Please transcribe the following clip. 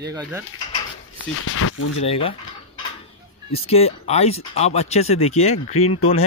इधर सिर्फ पूंछ रहेगा। इसके आईज आप अच्छे से देखिए, ग्रीन टोन है।